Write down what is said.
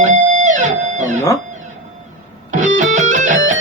ဟုတ်နော်။